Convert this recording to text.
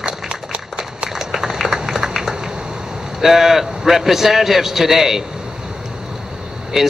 The representatives today in